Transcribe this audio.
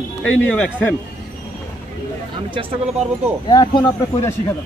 এই নিয়ম এক সেম। আমি চেষ্টা করলে পারবো তো? এখন আপনি কইরা শিখা দেন।